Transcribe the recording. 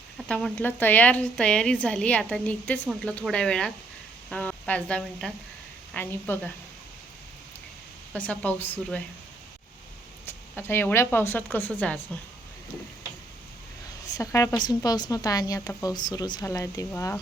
आता म्हटलं तयारी झाली, आता निघतेच म्हटलं थोड्या वेळात, 5-10 मिनटात. आणि बघा कसा पाऊस सुरू आहे. आता एवढ्या पावसात कसं जायचं? सकाळपासून पाऊस नव्हता आणि आता पाऊस सुरू झाला आहे. देवा.